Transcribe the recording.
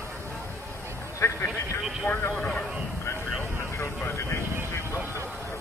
652 Port Eleanor. An entry also showed by Denise C. Wilson.